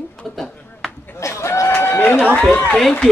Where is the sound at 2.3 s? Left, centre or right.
Centre.